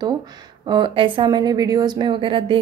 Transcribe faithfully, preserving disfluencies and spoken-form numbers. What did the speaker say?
तो ऐसा मैंने वीडियोस में वगैरह देख।